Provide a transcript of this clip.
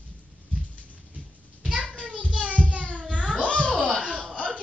どこに切れてるの？おー。